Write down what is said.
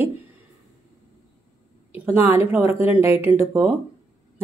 ഇപ്പോൾ 4 ഫ്ലവറൊക്കെ ഇതിലുണ്ടായിട്ടുണ്ട് ഇപ്പോൾ.